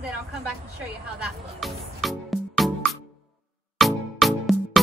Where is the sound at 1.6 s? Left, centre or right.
Centre.